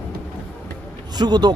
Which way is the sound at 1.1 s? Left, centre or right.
Right.